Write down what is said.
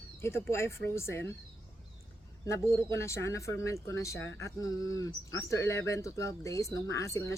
Ito po ay frozen. Naburo ko na siya, na-ferment ko na siya. At nung after 11 to 12 days, nung maasim na